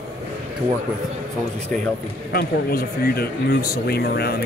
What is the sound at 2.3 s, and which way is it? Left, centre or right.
Speech, left.